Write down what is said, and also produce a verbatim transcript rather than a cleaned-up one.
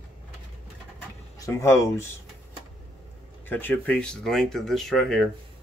Some hose. Cut you a piece of the length of this right here.